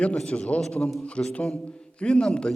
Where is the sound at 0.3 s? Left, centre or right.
Left.